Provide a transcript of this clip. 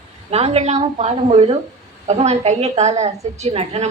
நாங்கள்லாமும் பாடும் பொழுதும் பகவான் கையை காலை அசைச்சு நடனம்.